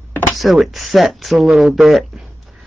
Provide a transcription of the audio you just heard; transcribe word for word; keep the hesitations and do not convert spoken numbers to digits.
so it sets a little bit.